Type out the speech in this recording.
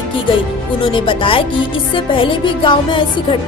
की गई। उन्होंने बताया कि इससे पहले भी गांव में ऐसी घटना।